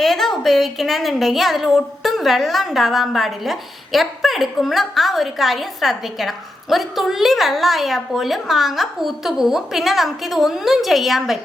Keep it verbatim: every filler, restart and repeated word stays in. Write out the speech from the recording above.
ഏതാ ഉപയോഗിക്കണമെന്നുണ്ടെങ്കിൽ അതിൽ ഒട്ടും വെള്ളം ഉണ്ടാവാൻ പാടില്ല. എപ്പോൾ എടുക്കുമ്പോഴും ആ ഒരു കാര്യം ശ്രദ്ധിക്കണം. ഒരു തുള്ളി വെള്ളമായാൽ പോലും മാങ്ങ പൂത്തു പോവും. പിന്നെ നമുക്കിത് ഒന്നും ചെയ്യാൻ പറ്റില്ല.